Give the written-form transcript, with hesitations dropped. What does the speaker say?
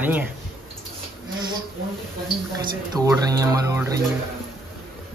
नहीं है, कैसे तोड़ रही हैं, मरोड़ रही हैं।